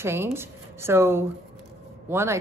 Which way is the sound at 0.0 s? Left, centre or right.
Centre.